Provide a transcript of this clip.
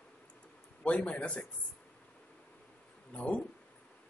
Y minus x. Now